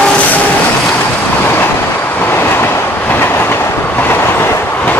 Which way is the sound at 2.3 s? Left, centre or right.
Left.